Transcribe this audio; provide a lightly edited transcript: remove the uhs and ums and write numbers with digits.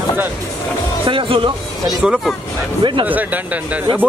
Sir, solo. Solo photo. Wait ना sir. Done done done.